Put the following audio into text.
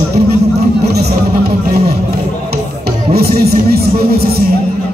Turmi don a samu damban da yawa. Wasu in sun yi su bar wasu su yi.